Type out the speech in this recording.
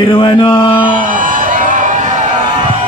Wena.